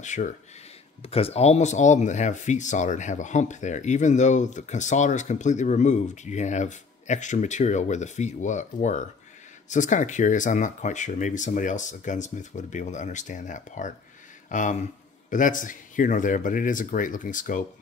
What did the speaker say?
Sure. Because almost all of them that have feet soldered have a hump there. Even though the solder is completely removed, you have extra material where the feet were. So it's kind of curious. I'm not quite sure. Maybe somebody else, a gunsmith, would be able to understand that part. But that's here nor there. But it is a great looking scope.